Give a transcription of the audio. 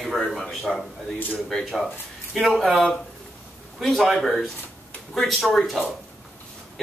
You very much, Simon. I think you're doing a great job. You know, Queens Library is a great storyteller.